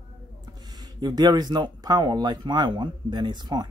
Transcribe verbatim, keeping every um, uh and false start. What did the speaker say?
If there is no power like my one, then it's fine.